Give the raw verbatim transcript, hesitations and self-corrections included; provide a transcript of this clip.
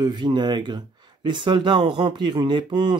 De vinaigre. Les soldats en remplirent une éponge.